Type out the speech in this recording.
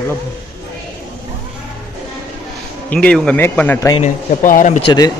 இங்கே இவங்க மேக் பண்ண ட்ரெயின் எப்போ ஆரம்பித்தது,